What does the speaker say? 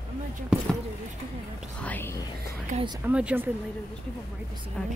I'm gonna jump in later. There's people right beside us. Guys, I'm gonna jump in later. There's people right beside us.